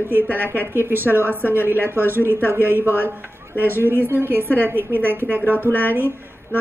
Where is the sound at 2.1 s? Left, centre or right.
Right.